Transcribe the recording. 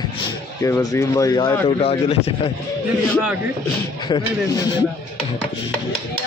कि वसीम भाई आए तो उठा के ले जाए।